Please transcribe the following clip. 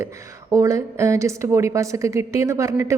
All just body പാസ്സൊക്കെ കിട്ടിയെന്ന് പറഞ്ഞിട്ട്.